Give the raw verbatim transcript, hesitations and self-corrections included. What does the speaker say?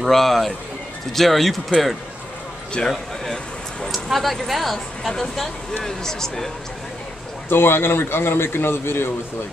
Right. So, Jer, are you prepared? Jer? Yeah. How about your vows? Got those done? Yeah, just, just there. Don't worry, I'm gonna I'm gonna make another video with like.